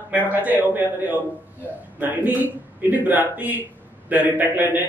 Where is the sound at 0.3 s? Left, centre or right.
Right.